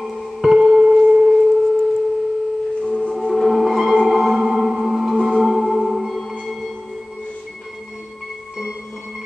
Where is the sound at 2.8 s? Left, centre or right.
Centre.